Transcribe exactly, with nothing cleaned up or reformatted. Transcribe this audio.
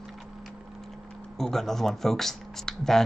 Ooh, got another one, folks. Van.